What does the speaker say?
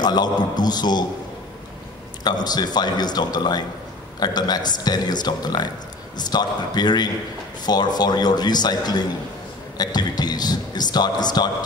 Allowed to do so, I would say 5 years down the line, at the max 10 years down the line. Start preparing for your recycling activities. Start.